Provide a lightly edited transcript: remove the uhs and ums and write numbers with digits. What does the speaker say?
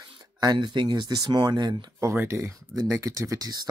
And the thing is, this morning already, the negativity started.